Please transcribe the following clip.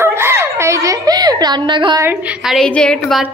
এই যে রান্নাঘর, আর এই যে একটু।